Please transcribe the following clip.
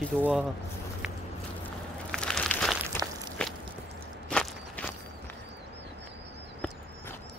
좋아.